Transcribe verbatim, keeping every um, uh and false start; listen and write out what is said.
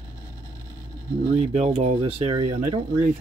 Rebuild all this area, and I don't really